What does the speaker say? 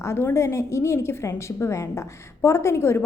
അതുകൊണ്ട് തന്നെ ഇനി എനിക്ക് ഫ്രണ്ട്ഷിപ്പ് വേണ്ട. പുറത്തെനിക്ക് ഒരുപാട്.